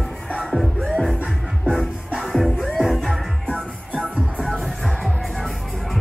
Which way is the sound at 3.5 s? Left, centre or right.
Right.